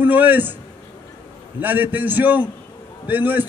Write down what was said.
Uno es la detención de nuestro